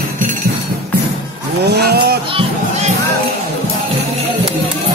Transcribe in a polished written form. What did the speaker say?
Good.